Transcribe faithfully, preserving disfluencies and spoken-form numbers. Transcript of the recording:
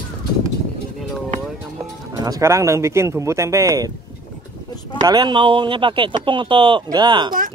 Ini loh, kamu. Nah, sekarang sedang bikin bumbu tempe. Kalian maunya pakai tepung atau enggak?